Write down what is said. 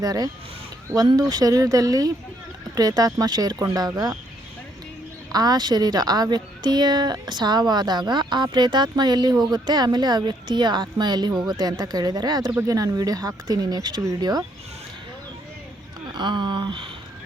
ಒಂದು ಶರೀರದಲ್ಲಿ ಪ್ರೇತಾತ್ಮ ಸೇರಿಕೊಂಡಾಗ ಆ ಶರೀರ, ಆ ವ್ಯಕ್ತಿಯ ಸಾವಾದಾಗ ಆ ಪ್ರೇತಾತ್ಮ ಎಲ್ಲಿ ಹೋಗುತ್ತೆ, ಆಮೇಲೆ ಆ ವ್ಯಕ್ತಿಯ ಆತ್ಮ ಎಲ್ಲಿ ಹೋಗುತ್ತೆ ಅಂತ ಕೇಳಿದ್ದಾರೆ. ಅದ್ರ ಬಗ್ಗೆ ನಾನು ವೀಡಿಯೋ ಹಾಕ್ತೀನಿ, ನೆಕ್ಸ್ಟ್ ವೀಡಿಯೋ.